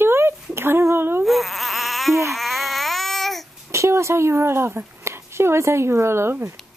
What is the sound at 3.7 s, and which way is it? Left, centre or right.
Speech, right.